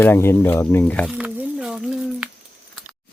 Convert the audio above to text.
กำลังเห็นดอกหนึ่งครับ เห็นดอกหนึ่ง